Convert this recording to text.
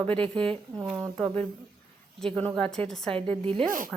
টবে রেখে টবের যে কোনো গাছের সাইডে দিলে ওখানে।